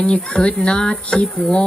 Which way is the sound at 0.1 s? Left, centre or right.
Left.